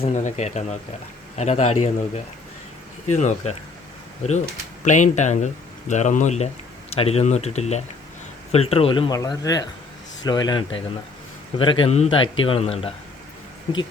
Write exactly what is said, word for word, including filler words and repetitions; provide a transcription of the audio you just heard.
തന്നെ കയറ്റാൻ നോക്കുക, അതിനകത്ത് ആഡ് ചെയ്യാൻ നോക്കുക. ഇത് നോക്കുക, ഒരു പ്ലെയിൻ ടാങ്ക്, വേറെ ഒന്നുമില്ല, അടിയിലൊന്നും ഇട്ടിട്ടില്ല. ഫിൽട്ടർ പോലും വളരെ സ്ലോയിലാണ് ഇട്ടേക്കുന്നത്. ഇവരൊക്കെ എന്ത് ആക്റ്റീവാണെന്ന് കണ്ട എനിക്ക്.